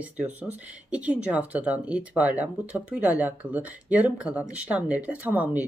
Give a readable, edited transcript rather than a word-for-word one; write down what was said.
İstiyorsunuz. İkinci haftadan itibaren bu tapuyla alakalı yarım kalan işlemleri de tamamlayacağız.